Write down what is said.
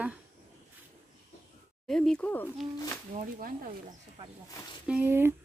ए बिको। झोडी भयो नि त उयोलाई, सुपारीलाई। ए।